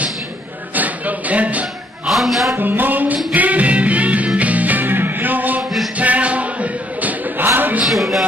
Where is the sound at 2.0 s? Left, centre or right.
Centre.